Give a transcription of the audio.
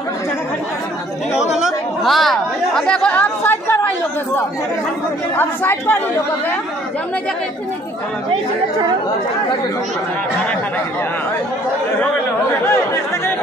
हाँ, अब एगो अब साइड करवाई लोग सब, अब साइड कर लोग जमने जाके इतने की।